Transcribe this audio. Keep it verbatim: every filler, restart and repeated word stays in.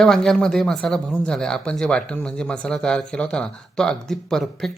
वांग्यांमध्ये मसाला भरून झाला. आपण जे वाटण म्हणजे मसाला तयार केला होता ना, तो अगदी परफेक्ट.